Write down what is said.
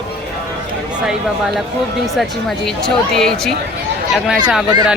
साईबाबाला खूप दिवसाची माझी इच्छा होती यायची, लग्नाच्या अगोदर.